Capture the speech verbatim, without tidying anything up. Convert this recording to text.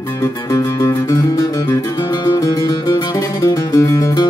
(no speech)